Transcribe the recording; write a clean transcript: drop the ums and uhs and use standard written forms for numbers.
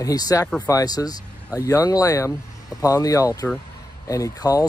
And he sacrifices a young lamb upon the altar, and he calls